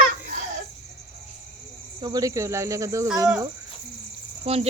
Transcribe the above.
कबड्डी खेळू लागले का दोघं बहीण भाऊ? कोण?